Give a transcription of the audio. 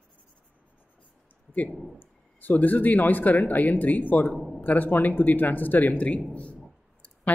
Okay, so this is the noise current IN3 for corresponding to the transistor M3.